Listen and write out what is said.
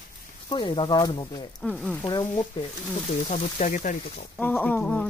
太い枝があるので、これを持ってちょっと揺さぶってあげたりとか、定期的に。